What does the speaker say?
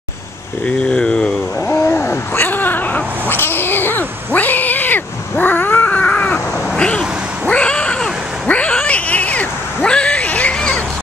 Ew.